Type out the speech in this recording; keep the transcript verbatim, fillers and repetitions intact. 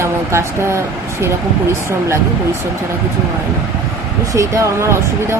তেমন কাজটা সেরকম পরিশ্রম লাগে, পরিশ্রম ছাড়া কিছু হয় না। তো সেইটা আমার অসুবিধা।